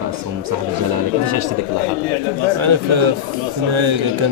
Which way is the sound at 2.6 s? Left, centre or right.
Right.